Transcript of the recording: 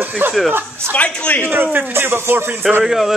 52. Spike Lee! You threw 52, but 4 feet in front. Here we go.